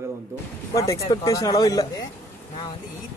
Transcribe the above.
தான் வந்தோம். But expectation அளவு இல்லை. நான் வந்து.